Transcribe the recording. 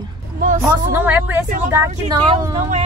Moço, não é por esse lugar aqui, não. Deus, não é.